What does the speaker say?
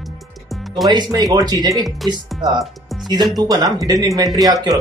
तो भाई इसमें एक और चीज है कि इस सीजन 2 का नाम hidden inventory arc क्यों।